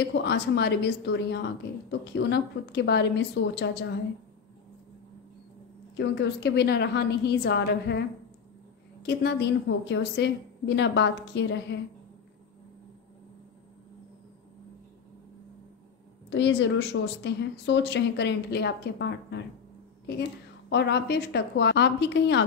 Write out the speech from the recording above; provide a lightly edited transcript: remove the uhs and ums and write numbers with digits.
देखो आज हमारे बीच दूरियां आ गई, तो क्यों ना खुद के बारे में सोचा जाए, क्योंकि उसके बिना रहा नहीं जा रहा है। कितना दिन हो गया उसे बिना बात किए रहे। तो ये ज़रूर सोचते हैं, सोच रहे हैं करेंटली आपके पार्टनर, ठीक है। और आप भी स्टक हो, आप भी कहीं।